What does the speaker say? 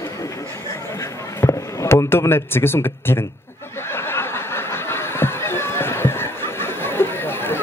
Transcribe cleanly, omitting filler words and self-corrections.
Ponto benai pechike sung ketideng.